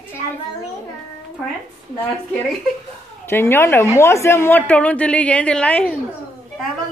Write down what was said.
Prince? No, I'm just kidding. Tseem nyob ntawm muab xwb, muab rau leej twg li ces leej twg laib.